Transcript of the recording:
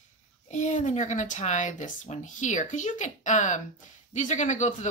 And then you're going to tie this one here because you can, these are going to go through the